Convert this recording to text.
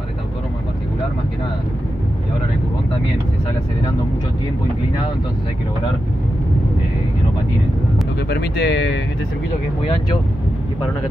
Para este autónomo en particular, más que nada. Y ahora en el curvón también se sale acelerando mucho tiempo inclinado, entonces hay que lograr que no patine. Lo que permite este circuito, que es muy ancho y para una